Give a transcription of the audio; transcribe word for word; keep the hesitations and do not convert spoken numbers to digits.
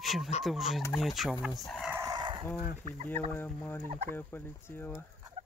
В общем, это уже ни о чем нас. Ох, и белая маленькая полетела.